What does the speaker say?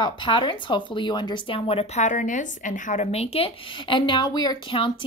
Patterns. Hopefully you understand what a pattern is and how to make it. And now we are counting.